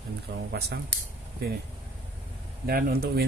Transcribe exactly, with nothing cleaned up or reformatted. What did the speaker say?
Dan kamu pasang sini. Dan untuk